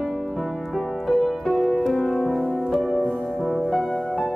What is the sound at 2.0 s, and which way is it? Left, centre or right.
Music, centre.